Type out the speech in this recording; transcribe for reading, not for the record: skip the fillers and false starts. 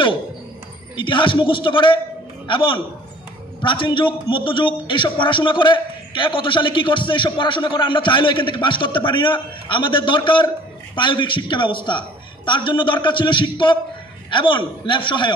ইতিহাস মুখস্থ করে এবং প্রাচীন যুগ, মধ্যযুগ এইসব পড়াশোনা করে, কে কত সালে কি করছে এইসব পড়াশোনা করে আমরা চাইলেও এখান থেকে পাশ করতে পারি না। আমাদের দরকার প্রায়োগিক শিক্ষা ব্যবস্থা, তার জন্য দরকার ছিল শিক্ষক এবং ল্যাব সহায়ক।